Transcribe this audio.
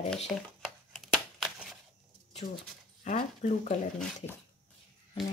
રહેશે. જુઓ, આ બ્લુ કલરનું થઈ ગયું અને.